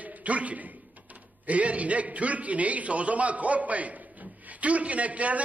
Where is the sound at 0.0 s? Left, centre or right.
Right.